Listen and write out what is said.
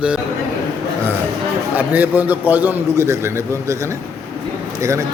হ্যাঁ, আপনি এ পর্যন্ত কয়জন রুগী দেখলেন এ পর্যন্ত এখানে? এখানে?